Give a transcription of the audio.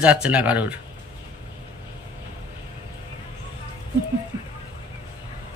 যাচ্ছে না কারোর।